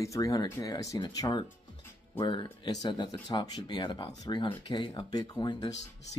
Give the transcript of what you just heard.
300K. I seen a chart where it said that the top should be at about 300K of Bitcoin this